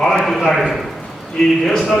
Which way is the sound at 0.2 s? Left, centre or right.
Centre.